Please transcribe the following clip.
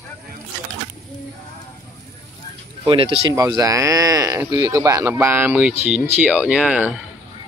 Phôi này tôi xin báo giá quý vị các bạn là 39 triệu nha.